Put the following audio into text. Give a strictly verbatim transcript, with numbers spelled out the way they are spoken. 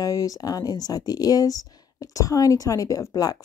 Nose and inside the ears. A tiny, tiny bit of black.